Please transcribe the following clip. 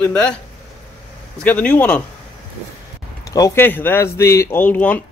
In there. Let's get the new one on. Okay, there's the old one.